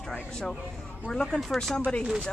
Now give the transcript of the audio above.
Strike. So we're looking for somebody who's